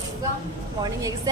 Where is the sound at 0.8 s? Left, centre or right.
Centre.